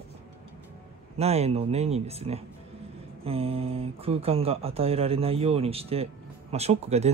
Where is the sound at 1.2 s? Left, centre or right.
Centre.